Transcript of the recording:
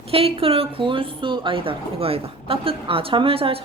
케이크를 구울 수, 아니다. 이거 아니다. 잠을 잘.